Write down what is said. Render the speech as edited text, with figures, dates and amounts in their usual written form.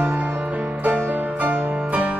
(no speech)